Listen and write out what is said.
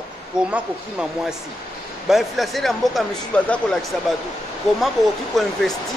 koma kokima mwasi. Bainfluenceur ya mboka misusu baza kolakisa bato koma bokoki koinvestir.